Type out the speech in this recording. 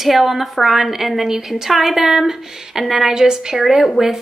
Tail on the front, and then you can tie them. And then I just paired it with